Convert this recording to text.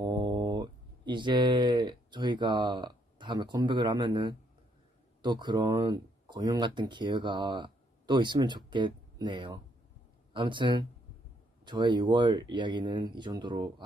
이제 저희가 다음에 컴백을 하면은 또 그런 공연 같은 기회가 또 있으면 좋겠네요. 아무튼 저의 6월 이야기는 이 정도로.